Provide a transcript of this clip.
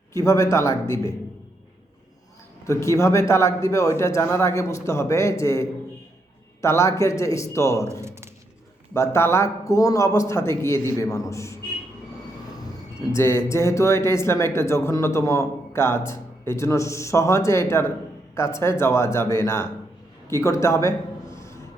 কিভাবে তালাক দিবে? তো কিভাবে তালাক দিবে ওইটা জানার আগে বুঝতে হবে যে তালাকের যে স্তর বা তালাক কোন অবস্থাতে গিয়ে দিবে মানুষ। যেহেতু এটা ইসলামে একটা জঘন্যতম কাজ, এই জন্য সহজে এটার কাছে যাওয়া যাবে না। কি করতে হবে?